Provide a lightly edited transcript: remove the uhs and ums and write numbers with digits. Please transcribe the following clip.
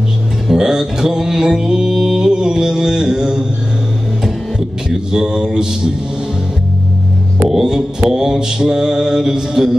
I come rolling in, the kids are asleep, all the porch light is down.